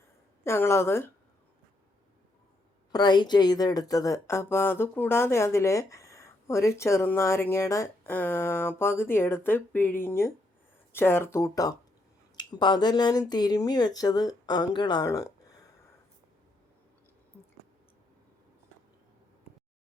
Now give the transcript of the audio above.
ഞങ്ങളത് ഫ്രൈ ചെയ്തെടുത്തത്. അപ്പോൾ അത് കൂടാതെ അതിൽ ഒരു ചെറുനാരങ്ങയുടെ പകുതി എടുത്ത് പിഴിഞ്ഞ് ചേർത്തു കേട്ടോ. അപ്പോൾ അതെല്ലാനും തിരുമ്മി വെച്ചത് അങ്കിളാണ്.